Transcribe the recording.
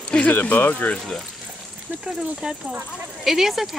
Is it a bug or is it a... Look at the little tadpole. It is a